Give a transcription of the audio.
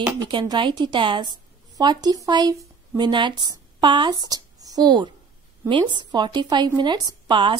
We can write it as 45 minutes past 4, means 45 minutes past.